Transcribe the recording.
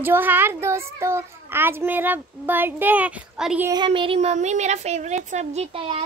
जोहार दोस्तों, आज मेरा बर्थडे है और ये है मेरी मम्मी, मेरा फेवरेट सब्जी तैयार।